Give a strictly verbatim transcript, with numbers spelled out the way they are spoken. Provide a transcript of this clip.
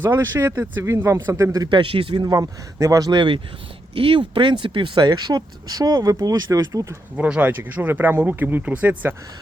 Залишити, це він вам сантиметрів п'ять-шість, він вам не важливий. І, в принципі, все. Якщо що, ви получите ось тут врожайчик, якщо вже прямо руки будуть труситися.